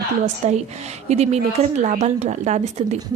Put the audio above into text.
వస్తాయి. ఇది మీ నికరణ లాభాలను రాణిస్తుంది.